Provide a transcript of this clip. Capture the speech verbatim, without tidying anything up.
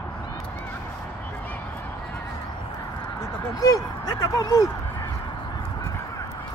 Let the ball move! Let the ball move!